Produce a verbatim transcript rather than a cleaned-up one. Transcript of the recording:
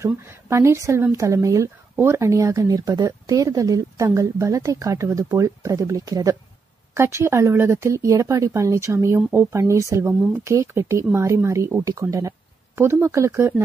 மற்றும் பன்னீர்செல்வம் தலைமையில் ஓர் அணியாக நிற்பது தேர்தலில் தங்கள் பலத்தை காட்டுவது போல் பிரதிபலிக்கிறது. கட்சி அலுவலகத்தில் எடப்பாடி பழனிசாமியும் ஓ பன்னீர்செல்வமும் கேக் வெட்டி மாறி மாறி ஊட்டிக் கொண்டனர். பொதுமக்களுக்கு.